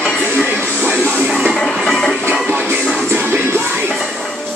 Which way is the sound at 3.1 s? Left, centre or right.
Right.